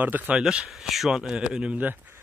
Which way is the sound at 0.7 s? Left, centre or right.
Centre.